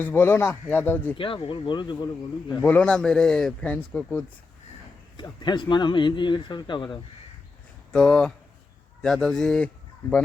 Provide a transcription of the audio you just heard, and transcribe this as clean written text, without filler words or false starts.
कुछ बोलो ना यादव जी। क्या बोलो, बोलो जो बोलो, बोलो क्या? बोलो ना मेरे फैंस को कुछ। फैंस माना, मैं हिंदी इंग्लिश और क्या बताऊँ? तो यादव जी।